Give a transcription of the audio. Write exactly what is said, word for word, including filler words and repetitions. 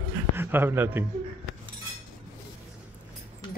I have nothing.